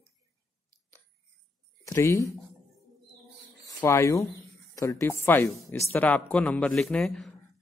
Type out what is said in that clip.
3 5 35, इस तरह आपको नंबर लिखने हैं।